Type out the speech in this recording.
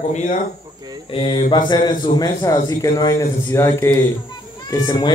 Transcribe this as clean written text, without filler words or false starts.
Comida va a ser en sus mesas, así que no hay necesidad que se mueva.